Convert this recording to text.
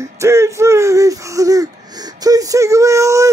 There in front of me, Father. Please take away all.